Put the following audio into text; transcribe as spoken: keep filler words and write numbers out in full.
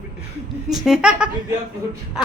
Vidya fruit.